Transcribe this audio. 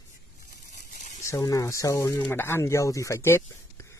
Sâu nào sâu nhưng mà đã ăn dâu thì phải chết.